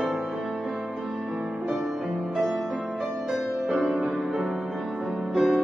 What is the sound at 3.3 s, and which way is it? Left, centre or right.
Music, centre.